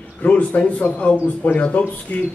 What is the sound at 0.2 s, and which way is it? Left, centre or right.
Speech, left.